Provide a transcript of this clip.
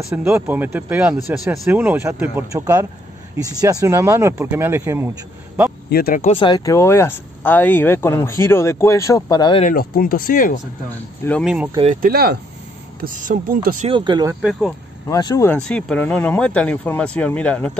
Hacen dos es porque me estoy pegando. Si se hace uno ya estoy por chocar. Y si se hace una mano es porque me alejé mucho. Y otra cosa es que vos veas ahí, ves con un giro de cuello para ver en los puntos ciegos. Exactamente. Lo mismo que de este lado. Entonces son puntos ciegos que los espejos nos ayudan, sí, pero no nos muestran la información. Mira, no está.